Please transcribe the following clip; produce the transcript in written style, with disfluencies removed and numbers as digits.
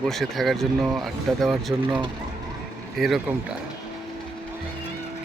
বসে থাকার জন্য, আড্ডা দেওয়ার জন্য এরকমটা।